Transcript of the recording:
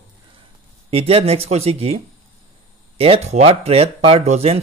এতিয়া নেক্সট কৈছে কি, at what rate per dozen?